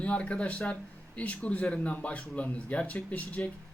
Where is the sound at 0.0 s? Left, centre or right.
Centre.